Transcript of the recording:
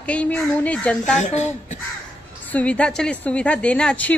वाकई में उन्होंने जनता को सुविधा, चलिए सुविधा देना अच्छी।